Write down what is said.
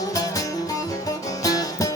(no speech)